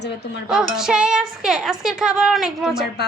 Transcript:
ও সেই আজকের খাবার অনেক মজা।